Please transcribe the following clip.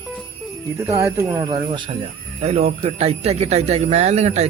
ഇത് താഴത്ത് പോകണോ, അത് പ്രശ്നമില്ല. അത് ലോക്ക് ടൈറ്റാക്കി ടൈറ്റാക്കി മേലെ ടൈറ്റ്.